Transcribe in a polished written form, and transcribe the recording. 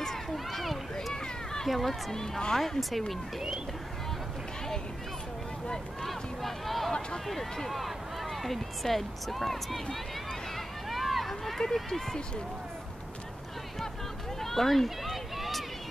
Cold Powerade. Yeah, let's not and say we did. Okay, so what do you want? Hot chocolate or candy? I said surprise me. I'm not good at decisions. Learn.